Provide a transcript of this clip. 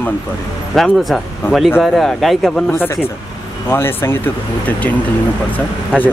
मन पर्यो। राम्रो छ, भोलि गएर गायिका बन्न सक्छिन्। उहाँले सङ्गीतको ट्रेनिङ त लिनुपर्छ। हजुर।